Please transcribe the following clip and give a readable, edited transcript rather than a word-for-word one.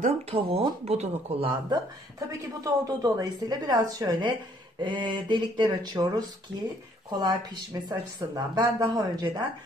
Tavuğun budunu kullandım. Tabii ki but olduğu dolayısıyla biraz şöyle delikler açıyoruz ki kolay pişmesi açısından. Ben daha önceden